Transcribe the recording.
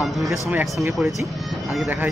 মাধ্যমিকের সময় একসঙ্গে পড়েছি, আজকে দেখা।